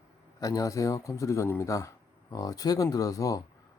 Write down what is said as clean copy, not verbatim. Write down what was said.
안녕하세요. 컴스리존입니다. 최근 들어서